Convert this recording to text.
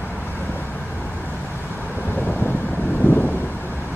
(no speech)